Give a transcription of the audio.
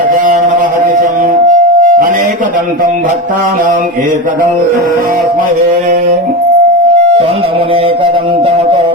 గజాననమహర్నిశం అనేకదంతం భక్తానాం ఏకదంతముపాస్మహే. తొండమునేకదంతముతో.